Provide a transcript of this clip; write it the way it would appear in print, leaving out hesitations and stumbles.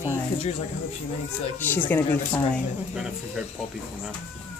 Because Drew's like, I hope she makes it. Like, She's gonna be fine. I'm gonna feed her Poppy for now.